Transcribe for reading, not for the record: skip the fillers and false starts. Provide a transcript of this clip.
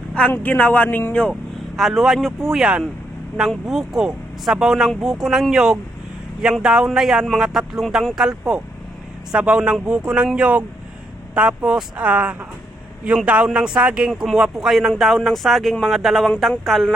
Ang ginawa ninyo. Haluan nyo po yan ng buko, sabaw ng buko ng nyog, yung dahon na yan, mga 3 dangkal po. Sabaw ng buko ng nyog, tapos yung dahon ng saging, kumuha po kayo ng dahon ng saging, mga 2 dangkal.